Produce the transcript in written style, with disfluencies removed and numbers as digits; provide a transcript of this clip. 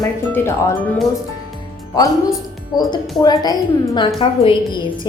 আমার কিন্তু এটা অলমোস্ট বলতে পুরাটাই মাখা হয়ে গিয়েছে।